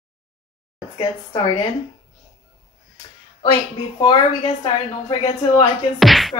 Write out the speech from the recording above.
Let's get started. Wait, before we get started, don't forget to like and subscribe.